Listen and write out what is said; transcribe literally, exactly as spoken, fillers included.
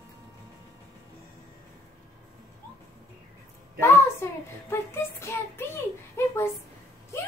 Bowser, but this can't be. It was you.